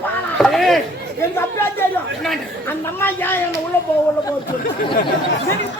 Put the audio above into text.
எனக்கு அப்பயா தெரியும் அந்த அம்மா ஏன் என்ன உள்ள போ உள்ள போ சொல்லு. எனக்கு.